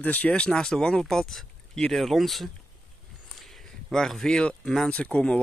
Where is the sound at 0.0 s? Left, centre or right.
Left; by 2.5 s centre.